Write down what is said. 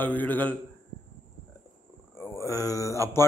வீடுகள்.